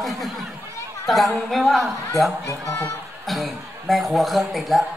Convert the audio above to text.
จับมือไม่ว่า เดี๋ยวน้องฟุ๊กนี่แม่ครัวเครื่องติดแล้ว